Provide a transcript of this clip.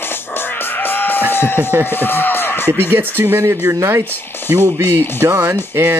If he gets too many of your knights, you will be done. And